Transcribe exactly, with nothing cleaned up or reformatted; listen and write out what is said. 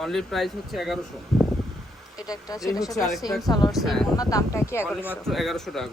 Only price হচ্ছে এগারোশো। এটা একটা আছে, এটার সাথে সেম সালোয়ার, সেম ওড়না, দামটা কি এগারোশো? মাত্র এগারোশো টাকা।